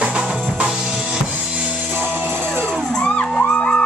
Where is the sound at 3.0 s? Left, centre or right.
Centre.